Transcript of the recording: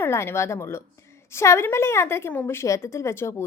അനുവാദമുള്ളൂ. ശബരിമല യാത്രയ്ക്ക് മുമ്പ് ക്ഷേത്രത്തിൽ വെച്ചോ.